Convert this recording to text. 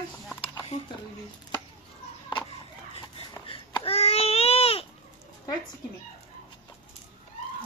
Puhka. Tetsukimi.